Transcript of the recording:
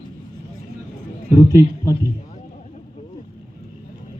Hrithik Patil.